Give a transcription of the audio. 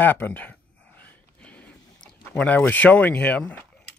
Happened. When I was showing him